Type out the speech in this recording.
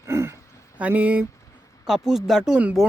आणि कापूस दाटून बोंड.